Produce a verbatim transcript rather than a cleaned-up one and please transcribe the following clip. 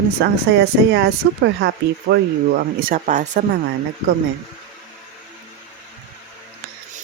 Ang saya-saya, super happy for you, ang isa pa sa mga nag-comment.